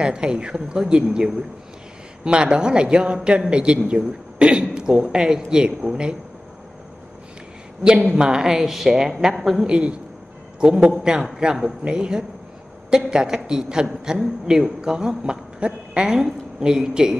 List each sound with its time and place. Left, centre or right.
0.0 s a woman's voice: centre
8.1 s a woman's voice: centre
9.7 s a woman's voice: right
10.9 s a woman's voice: centre